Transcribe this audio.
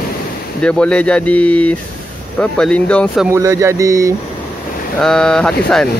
Dia boleh jadi pelindung semula jadi hakisan.